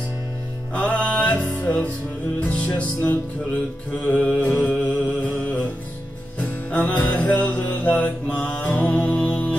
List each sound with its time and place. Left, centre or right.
0.7 s music: left
4.0 s a sound: left
6.7 s music: left